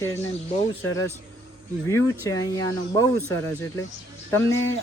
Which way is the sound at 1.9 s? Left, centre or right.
Centre.